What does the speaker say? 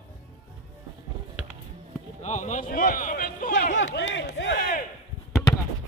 Não, não.